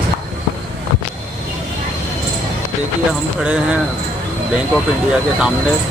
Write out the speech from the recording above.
देखिए, हम खड़े हैं बैंक ऑफ इंडिया के सामने।